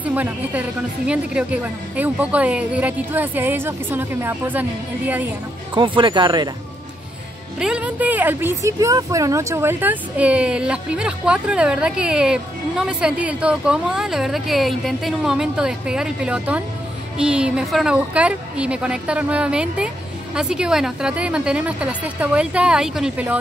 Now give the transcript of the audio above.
Bueno, este reconocimiento, creo que bueno, es un poco de gratitud hacia ellos, que son los que me apoyan en el día a día, ¿no? ¿Cómo fue la carrera? Realmente al principio fueron 8 vueltas, las primeras 4 la verdad que no me sentí del todo cómoda, la verdad que intenté en un momento despegar el pelotón y me fueron a buscar y me conectaron nuevamente, así que bueno, traté de mantenerme hasta la sexta vuelta ahí con el pelotón.